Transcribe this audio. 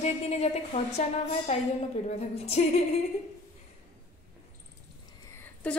দিনে যাতে খরচা না হয় তাই জন্য পেট ব্যথা করছে। তো।